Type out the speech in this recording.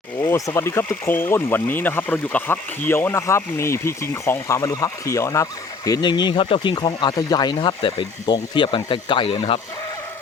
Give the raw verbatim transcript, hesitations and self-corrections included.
โอ้สวัสดีครับทุกคนวันนี้นะครับเราอยู่กับฮักเขียวนะครับ นี่พี่คิงคองพามาดูฮักเขียวนะครับ เห็นอย่างนี้ครับเจ้าคิงคองอาจจะใหญ่นะครับ แต่ไปลองเทียบกันใกล้ๆเลยนะครับ